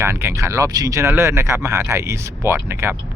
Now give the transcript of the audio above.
การแข่งขันรอบชิงชนะเลิศนะครับ มหาไถ่อีสปอร์ตนะครับ